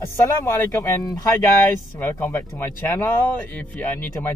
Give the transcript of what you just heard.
Assalamualaikum and hi guys, welcome back to my channel. If you are new to my